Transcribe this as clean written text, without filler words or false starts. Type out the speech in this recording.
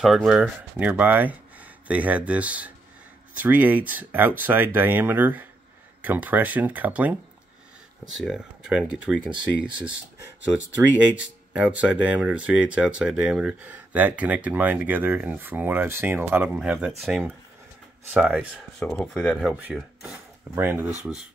Hardware nearby, they had this 3/8 outside diameter compression coupling. Let's see, I'm trying to get to where you can see. So it's 3/8 outside diameter, 3/8 outside diameter. That connected mine together, and from what I've seen, a lot of them have that same size. So hopefully that helps you. The brand of this was